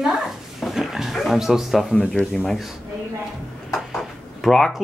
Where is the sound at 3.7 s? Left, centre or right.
Centre.